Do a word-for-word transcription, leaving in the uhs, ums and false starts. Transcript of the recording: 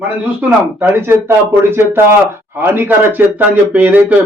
మనం చూస్తున్నాం తడి చెత్త, పొడి చెత్త, హానికర చెత్త అని చెప్పి ఏదైతే.